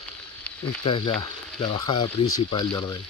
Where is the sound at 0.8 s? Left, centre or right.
Centre.